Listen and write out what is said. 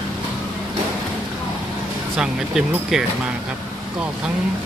สั่งไอติมลูกเกดมาครับ ก็ทั้ง